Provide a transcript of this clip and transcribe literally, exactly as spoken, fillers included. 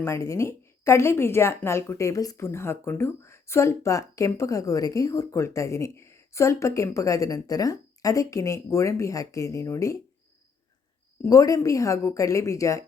ಮಾಡಿದ್ದೀನಿ. ಕಡಲೆ ಬೀಜ ನಾಲ್ಕು ಟೇಬಲ್ ಸ್ಪೂನ್ ಹಾಕ್ಕೊಂಡು ಸ್ವಲ್ಪ ಕೆಂಪಗಾಗೋವರೆಗೆ ಹುರ್ಕೊಳ್ತಾ ಇದ್ದೀನಿ. ಸ್ವಲ್ಪ ಕೆಂಪಗಾದ ನಂತರ ಅದಕ್ಕೇ ಗೋಡಂಬಿ ಹಾಕಿದ್ದೀನಿ ನೋಡಿ. ಗೋಡಂಬಿ ಹಾಗೂ ಕಡಲೆ ಬೀಜ.